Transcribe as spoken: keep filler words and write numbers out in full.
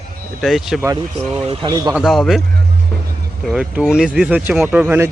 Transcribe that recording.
এটা হচ্ছে বাড়ি, তো এখানেই বাঁধা হবে। তো একটু উনিশ বিশ হচ্ছে মোটর ভ্যানের।